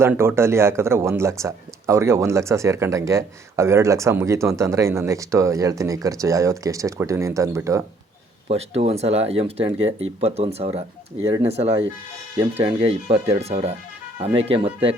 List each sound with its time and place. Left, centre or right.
0.0 s speech: centre
8.4 s speech: right